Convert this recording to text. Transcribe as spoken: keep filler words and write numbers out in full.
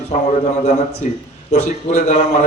সমবেদনা জানাচ্ছি। রসিকপুরে যারা মারা।